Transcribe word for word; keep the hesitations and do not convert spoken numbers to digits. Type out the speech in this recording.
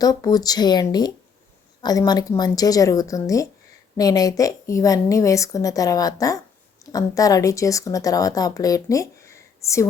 పూజ చేయండి, అది మనకి మంచే జరుగుతుంది. నేనైతే ఇవన్నీ వేసుకున్న తర్వాత, అంతా రెడీ చేసుకున్న తర్వాత ఆ ప్లేట్ని శివు.